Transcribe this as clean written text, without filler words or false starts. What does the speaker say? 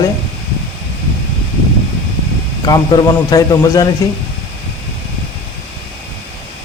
કામ કરવાનું થાય તો મજા નથી.